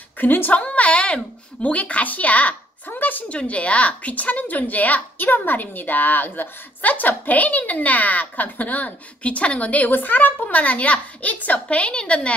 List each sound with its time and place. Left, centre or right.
0.2 s a woman's voice: left
3.3 s a woman's voice: centre